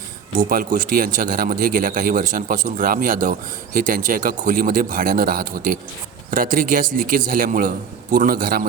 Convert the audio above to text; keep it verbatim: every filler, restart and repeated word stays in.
भूपाल कोष्टी यांच्या घरामध्ये गेल्या काही वर्षांपासून राम यादव हे त्यांच्या एका खोलीमध्ये भाड्यानं राहत होते. रात्री गॅस लिकेज झाल्यामुळं पूर्ण घरामध्ये.